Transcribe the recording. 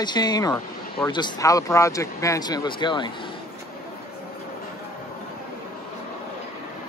Chain or just how the project management was going.